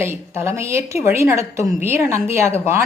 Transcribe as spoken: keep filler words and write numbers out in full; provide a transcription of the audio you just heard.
தலைமையேற்றி வழிநடத்தும் வீர நங்கையாக.